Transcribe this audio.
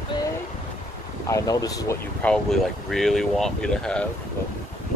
I know this is what you probably like really want me to have, but.